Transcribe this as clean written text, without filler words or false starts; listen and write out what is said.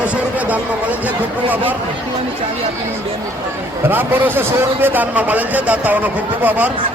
100 રૂપિયા દાનમાં મળે છે. ખૂબ ખૂબ આભાર. રામ ભરોસે 100 રૂપિયા દાનમાં મળે છે. દાતાઓનો ખૂબ ખૂબ આભાર.